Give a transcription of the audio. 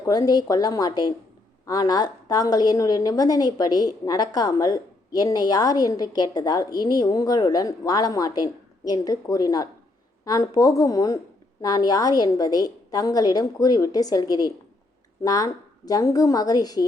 குழந்தையை கொல்ல மாட்டேன். ஆனால் தாங்கள் என்னுடைய நிபந்தனைப்படி நடக்காமல் என்னை யார் என்று கேட்டதால் இனி உங்களுடன் வாழ மாட்டேன் என்று கூறினாள். நான் போகும் முன் நான் யார் என்பதை தங்களிடம் கூறிவிட்டு செல்கிறேன். நான் ஜங்கு மகரிஷி.